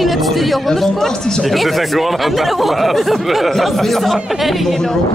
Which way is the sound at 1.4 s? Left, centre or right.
Centre.